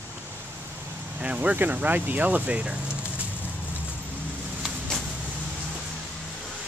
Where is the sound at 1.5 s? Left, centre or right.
Right.